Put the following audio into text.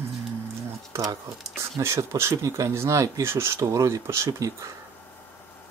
Вот так вот. Насчет подшипника я не знаю, пишут, что вроде подшипник.